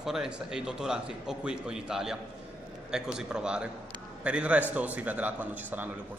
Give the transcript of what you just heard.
Forense e i dottorati o qui o in Italia. E così provare. Per il resto si vedrà quando ci saranno le opportunità.